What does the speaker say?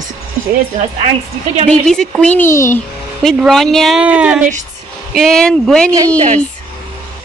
Ich weiß, du hast Angst. Die kriegt ja They visit Queenie with Ronya nichts. And Gwenny. Das.